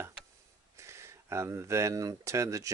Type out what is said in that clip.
And then turn the